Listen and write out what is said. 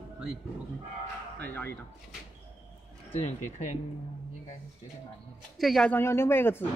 可以，OK，再压一张。这种给客人应该是绝对满意。这压章要另外一个纸。